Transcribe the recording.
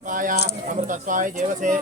అమృతత్వాయ జీవసే.